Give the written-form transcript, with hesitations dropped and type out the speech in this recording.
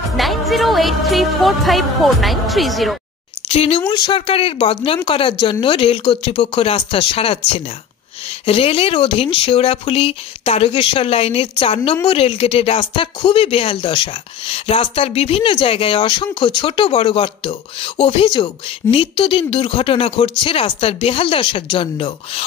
9083454930। Trinamool সরকারের বদনাম করার জন্য রেল কর্তৃপক্ষ রাস্তা সারাচ্ছে না। রেলের অধীন শেওড়াফুলি তারকেশ্বর লাইনের 4 নম্বর রেলগেটের রাস্তা খুবই বেহাল দশা। রাস্তার বিভিন্ন জায়গায় অসংখ্য ছোট বড় গর্ত। অভিযোগ, নিত্যদিন দুর্ঘটনা ঘটছে রাস্তার বেহাল দশার জন্য।